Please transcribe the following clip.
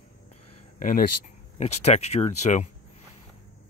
And it's textured, so.